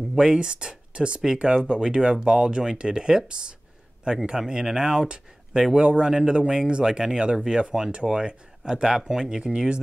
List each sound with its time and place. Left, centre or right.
0.2 s speech: right